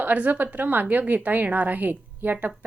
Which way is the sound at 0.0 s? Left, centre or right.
Right.